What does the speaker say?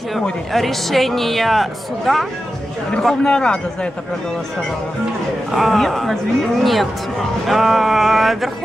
Решение суда. Верховная Рада за это проголосовала. Нет, разве нет? Нет.